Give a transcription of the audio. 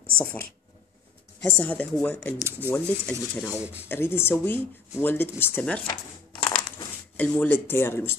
صفر. هسه هذا هو المولد المتناوب، نريد نسويه مولد مستمر. المولد التيار المستمر.